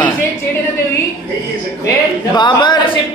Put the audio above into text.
Babar.